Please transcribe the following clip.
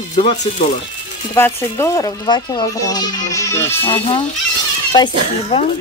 20 долларов. 20 долларов, 2 килограмма. Да. Ага. Спасибо.